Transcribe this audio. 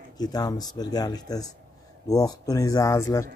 Ketamiz birgalikda. Duo qilib turingizlar, azizlar.